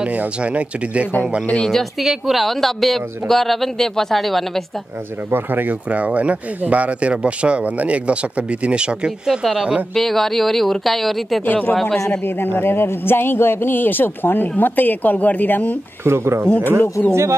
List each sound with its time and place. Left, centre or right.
0.1 s speech: right
1.7 s speech: centre
5.3 s speech: right; by 9.5 s centre
9.9 s speech: centre
11.4 s a woman's voice: left
12.3 s a man's voice: left
16.0 s speech: right
16.4 s a woman's voice: left
17.1 s speech: right